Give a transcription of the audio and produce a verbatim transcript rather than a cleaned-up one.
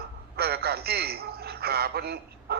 รัชกาลที่หาเพิ่น